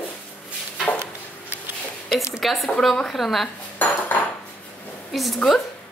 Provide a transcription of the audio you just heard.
Ето така се пробва храна. Is it good?